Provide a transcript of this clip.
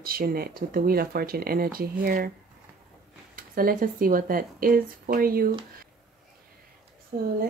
Fortunate with the Wheel of Fortune energy here. So let us see what that is for you. So let